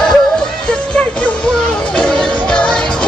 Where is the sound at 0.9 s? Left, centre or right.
Centre.